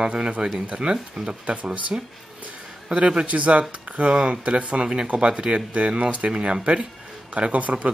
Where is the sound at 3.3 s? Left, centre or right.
Right.